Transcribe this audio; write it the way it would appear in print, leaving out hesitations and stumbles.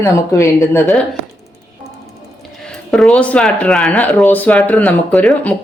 നമുക്ക് വേണ്ടുന്നത് rose വാട്ടറാണ്. Rose water നമുക്കൊരു